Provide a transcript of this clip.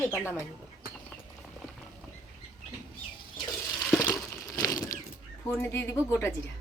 এবার নামাই নিব। ফোড়নে দিয়ে দিব গোটা জিরা।